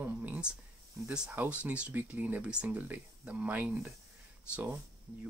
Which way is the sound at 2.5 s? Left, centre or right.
Centre.